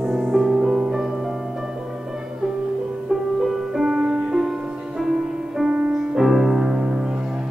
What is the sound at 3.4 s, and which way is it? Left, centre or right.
Music, centre.